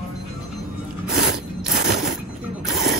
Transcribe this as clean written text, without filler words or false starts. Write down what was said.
(no speech)